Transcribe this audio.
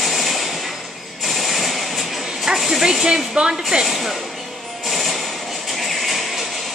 Activate James Bond defense mode.